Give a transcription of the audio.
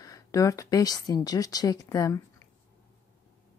4-5 zincir çektim.